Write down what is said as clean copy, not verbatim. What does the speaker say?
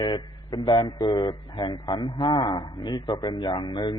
ตเป็นแดนเกิดแห่งขันธ์ห้านี้ก็เป็นอย่างหนึ่ง